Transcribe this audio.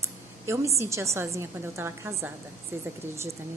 Eu me sentia sozinha quando eu estava casada. Vocês acreditam nisso?